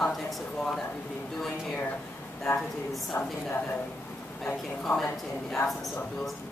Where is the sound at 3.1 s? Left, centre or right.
Left.